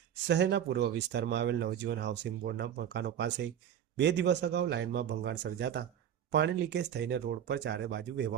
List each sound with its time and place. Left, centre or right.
0.3 s speech: right